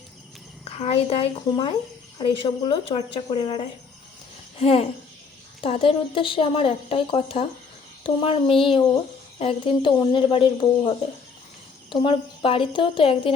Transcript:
খায় দায় ঘুমায় আর এইসবগুলো চর্চা করে বেড়ায়। হ্যাঁ, তাদের উদ্দেশ্যে আমার একটাই কথা, তোমার মেয়েও একদিন তো অন্যের বাড়ির বউ হবে, তোমার বাড়িতেও তো একদিন।